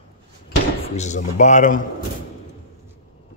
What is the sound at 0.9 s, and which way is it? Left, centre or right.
Speech, left.